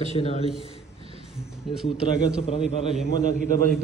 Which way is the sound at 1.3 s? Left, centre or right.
Centre.